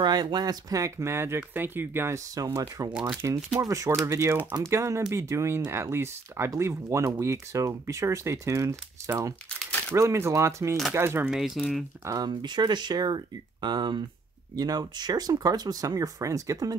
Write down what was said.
Alright, last pack magic. Thank you guys so much for watching. It's more of a shorter video. I'm gonna be doing at least, I believe, one a week, so be sure to stay tuned. So, it really means a lot to me. You guys are amazing. Be sure to share, you know, share some cards with some of your friends. Get them